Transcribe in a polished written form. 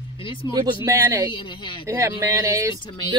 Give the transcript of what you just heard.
And it's more It was mayonnaise. And it had mayonnaise. And tomatoes.